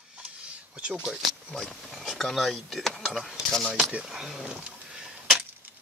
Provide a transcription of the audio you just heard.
鳥海、まあ、引かないでかな、引かないで。